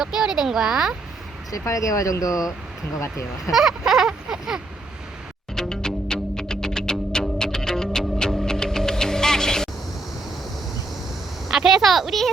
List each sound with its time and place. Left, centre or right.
0.0 s speech: centre
1.5 s speech: left
3.5 s a sound: centre
5.5 s music: centre
11.4 s a woman's voice: centre